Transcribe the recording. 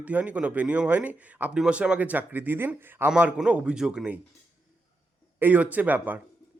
হয়নি, কোনো বেনিয়ম হয়নি, আপনি মশাই আমাকে চাকরি দিয়ে দিন, আমার কোনো অভিযোগ নেই। এই হচ্ছে ব্যাপার।